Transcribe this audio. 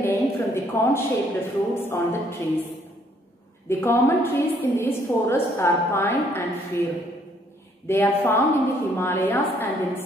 Name from the cone-shaped fruits on the trees. The common trees in these forests are pine and fir. They are found in the Himalayas and in